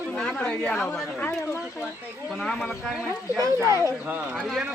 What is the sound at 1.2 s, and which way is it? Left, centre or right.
Speech, left.